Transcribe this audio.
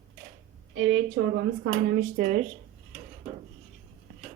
Evet, çorbamız kaynamıştır.